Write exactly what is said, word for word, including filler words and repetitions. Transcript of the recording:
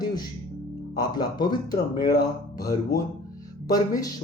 दिवशी आपला पवित्र मेळा भरवून परमेश्वर.